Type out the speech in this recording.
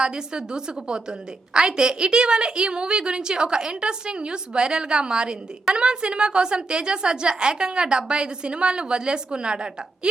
సాధిస్తూ దూసుకుపోతుంది. అయితే ఇటీవల ఈ మూవీ గురించి ఒక interesting news viral గా మారింది. హనుమాన్ సినిమా కోసం తేజ సజ్జా ఏకంగా 75 సినిమాలను వదిలేసుకున్నాడట. ఈ